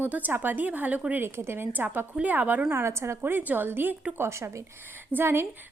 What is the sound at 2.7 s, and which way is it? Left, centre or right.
Speech, right.